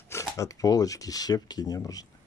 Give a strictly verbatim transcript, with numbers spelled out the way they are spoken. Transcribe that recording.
От полочки щепки не нужны.